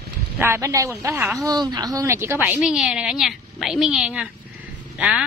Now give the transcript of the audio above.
Rồi bên đây mình có thọ hương, thọ hương này chỉ có 70.000 này cả nhà, 70.000 ha. Đó.